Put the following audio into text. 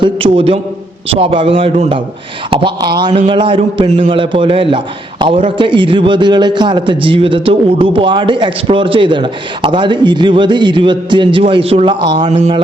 ചോദ്യം സ്വാഭാവികമായിട്ടും ഉണ്ടാകും. അപ്പോൾ ആണുങ്ങളാരും പെണ്ണുങ്ങളെ പോലെയല്ല. അവരൊക്കെ 20കളെ കാലത്തെ ജീവിതത്തെ ഒരുപാട് എക്സ്പ്ലോർ ചെയ്തതാണ്. അതായത് 20-25 വയസ്സുള്ള ആണുങ്ങളെ.